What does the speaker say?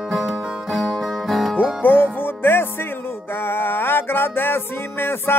O povo desse lugar agradece imensa.